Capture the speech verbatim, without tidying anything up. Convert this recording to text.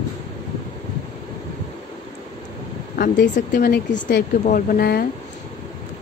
आप देख सकते हैं मैंने किस टाइप के बॉल बनाया है।